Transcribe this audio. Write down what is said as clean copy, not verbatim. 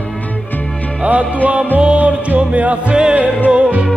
A tu amor yo me aferro.